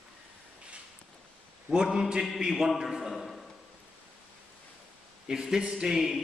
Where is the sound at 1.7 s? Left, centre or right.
Centre.